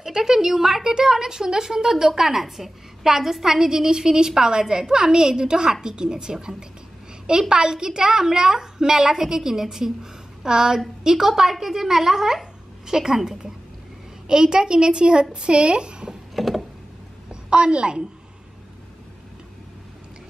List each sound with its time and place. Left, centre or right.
0.0 s a woman's voice: centre
10.4 s a woman's voice: right
16.3 s a sound: centre
17.3 s a woman's voice: right